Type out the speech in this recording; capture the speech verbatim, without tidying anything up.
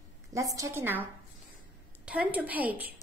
Let's check it now. Turn to page.